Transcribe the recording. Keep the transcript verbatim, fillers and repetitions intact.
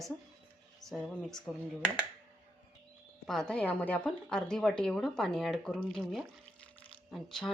असं सर्व मिक्स करून घेऊया. पाहता, यामध्ये आपण अर्धी वाटी एवढं पाणी ॲड करून घेऊया आणि छान.